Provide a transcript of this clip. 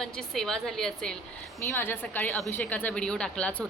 सेवा झाली असेल. मी माझ्या सकाळी अभिषेकाचा व्हिडिओ टाकलाच होता.